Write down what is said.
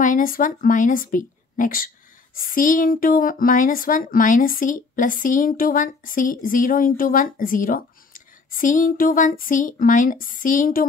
Minus 1 minus b. Next c into minus 1 minus c plus c into 1 c, 0 into 1 0, c into 1 c minus c into.